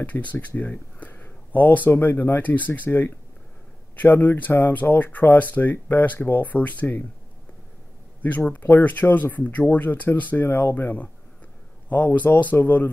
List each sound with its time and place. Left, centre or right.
0.0 s speech: left
8.5 s speech: left